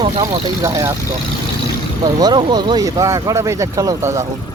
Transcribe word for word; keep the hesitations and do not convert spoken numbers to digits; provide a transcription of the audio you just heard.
કામો થઈ જાય આજ તો. બસ વરસવો જોઈએ તો આ કડે બે ચક ઠલવતા જાહું.